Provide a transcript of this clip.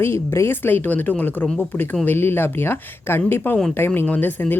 Bracelet வந்துட்டு உங்களுக்கு ரொம்ப பிடிக்கும் வெள்ளியில் அப்படின்னா கண்டிப்பாக ஒன் டைம் நீங்கள் வந்து செந்தில்.